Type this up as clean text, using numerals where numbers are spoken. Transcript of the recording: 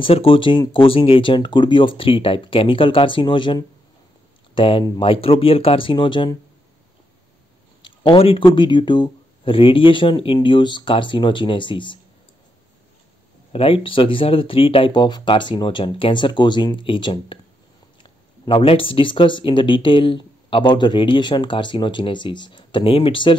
Cancer causing agent could be of three types: chemical carcinogen, then microbial carcinogen, or it could be due to radiation induced carcinogenesis, right? So these are the three type of carcinogen, cancer causing agent. Now let's discuss in the detail about the radiation carcinogenesis. The name itself